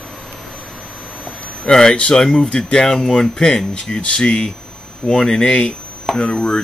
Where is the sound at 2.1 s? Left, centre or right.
Centre.